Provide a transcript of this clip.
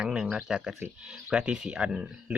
งหนึ่งเนาะจ้ะ ก็สิเพื่อที่สิอัน